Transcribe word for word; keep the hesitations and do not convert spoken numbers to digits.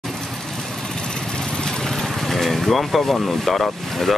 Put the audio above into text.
えー、ルアンパバンのダラ、ダ